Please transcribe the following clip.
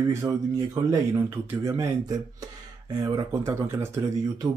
Visto i miei colleghi, non tutti ovviamente, ho raccontato anche la storia di YouTube.